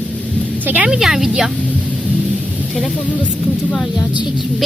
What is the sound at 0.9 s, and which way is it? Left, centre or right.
Speech, centre.